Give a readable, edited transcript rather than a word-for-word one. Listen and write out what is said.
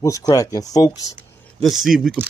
What's cracking, folks? Let's see if we can